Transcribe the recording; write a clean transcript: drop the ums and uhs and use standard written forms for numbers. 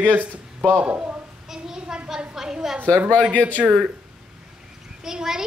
Biggest bubble. And he's my butterfly. Whoever. So everybody get your thing ready.